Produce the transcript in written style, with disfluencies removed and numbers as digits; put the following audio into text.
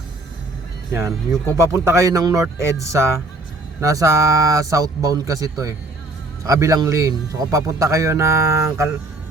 Yan. Yung kung papunta kayo ng North EDSA, nasa southbound kasi to eh. Sa kabilang lane. So kung papunta kayo ng